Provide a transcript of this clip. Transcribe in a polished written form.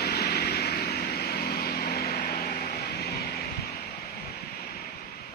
(no speech)